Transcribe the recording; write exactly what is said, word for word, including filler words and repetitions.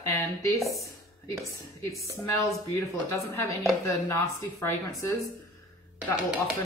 And this, it's, it smells beautiful. It doesn't have any of the nasty fragrances that will often